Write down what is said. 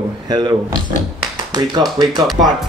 Hello. Wake up, wake up. Podcast.